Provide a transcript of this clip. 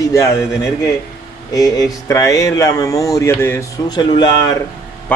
De tener que extraer la memoria de su celular.